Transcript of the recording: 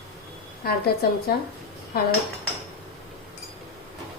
अर्धा चमचा हळद.